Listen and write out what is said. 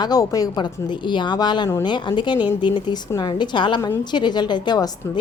ఉపయోగపడుతుంది ఈ ఆవాల నూనె. అందుకే నేను దీన్ని తీసుకున్నానండి. చాలా మంచి రిజల్ట్ అయితే వస్తుంది.